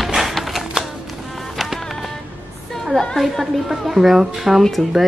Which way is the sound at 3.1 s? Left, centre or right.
Centre.